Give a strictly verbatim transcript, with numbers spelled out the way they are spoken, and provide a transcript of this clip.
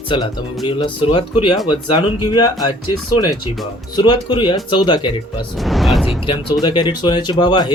चला तर मग व्हिडिओला सुरुवात करूया व जाणून घेऊया आजचे सोन्याचे भाव. सुरुवात करूया चौदा कॅरेट पासून. आज एक ग्रॅम चौदा कॅरेट सोन्याचे भाव आहे.